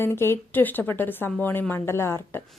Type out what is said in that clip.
എനിക്ക് ഏറ്റവും ഇഷ്ടപ്പെട്ട ഒരു സംഭവമാണ് ഈ മണ്ഡല ആർട്ട്.